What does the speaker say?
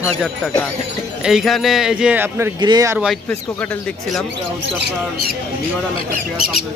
হাজার টাকা। এইখানে এই যে আপনার গ্রে আর white face cockatiel দেখছিলাম। এটা হচ্ছে আপনার নিউ একটা পেয়ার।